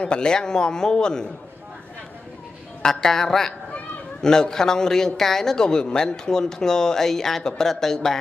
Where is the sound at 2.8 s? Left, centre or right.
Centre.